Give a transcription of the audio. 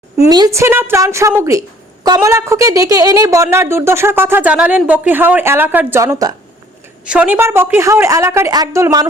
মিলছে না ত্রাণ সামগ্রী। কমলাক্ষকে ডেকে এনে বন্যার দুর্দশার কথা জানালেন বকরিহাওর এলাকার জনতা। শনিবার বকরিহাওর এলাকার একদল মানুষ।